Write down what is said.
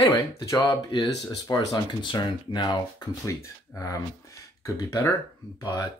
Anyway, the job is, as far as I'm concerned, now complete. Could be better, but